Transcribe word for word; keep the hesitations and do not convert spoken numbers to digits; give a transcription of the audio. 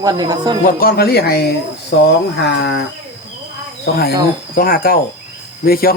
วันนี้ก็ส้น งวดก้อนพะลี่ให้สองห้า สองห้าสองห้าเก้า เมเขียว